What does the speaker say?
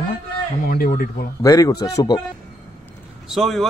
நம்ம வண்டியை ஓட்டிட்டு போகலாம். Very good sir, super. So.